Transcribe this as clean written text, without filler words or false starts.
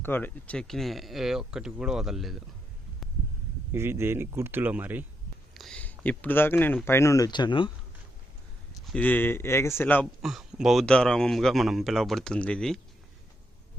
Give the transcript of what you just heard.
చెక్కిన ఏ ఒక్కటి కూడా వదలలేదు. ఇవి దేనికి గుర్తులో మరి. ఇప్పుడు దాకా నేను పైనుండి వచ్చాను. ఇది ఏకశిలా బౌద్ధారామంగా మనం పిలువబడుతుంది ఇది.